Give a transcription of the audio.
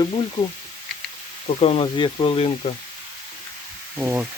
Цибульку, поки у нас є хвилинка. От.